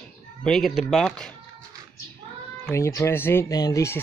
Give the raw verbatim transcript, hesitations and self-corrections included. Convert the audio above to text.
Brake at the back when you press it, and this is